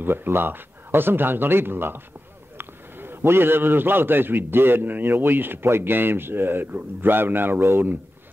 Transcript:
Laugh. Or sometimes not even laugh. Well, yeah, there was a lot of things we did, and, you know, we used to play games driving down the road, and